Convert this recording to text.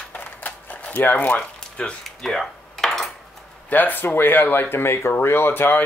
Yeah, I want just, yeah. That's the way I like to make a real Italian.